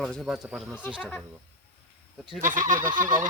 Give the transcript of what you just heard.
বাংলাদেশে বাচ্চা পাঠানোর চেষ্টা করব। তো ঠিক আছে প্রিয় দর্শক।